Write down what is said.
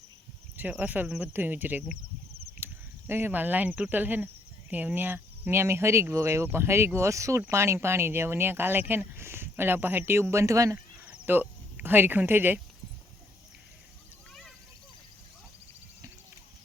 જો અસલ બધું ઉજરે ગયું. એમાં લાઈન તૂટલ હે ને તે ત્યાં મેં હરીગવો વાવ્યો, પણ હરીગવો અસૂટ પાણી પાણી જેવું. ત્યાં કાલે છે ને ઓલા પાસે ટ્યુબ બંધવાના તો હરખું થઈ જાય.